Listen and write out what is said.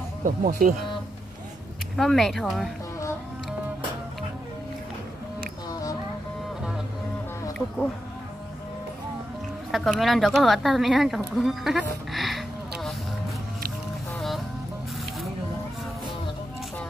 Đồ mua xưa. Nó mẹ thôi. Cô. Ta có mấy lần đó có hỏi ta mấy lần đó.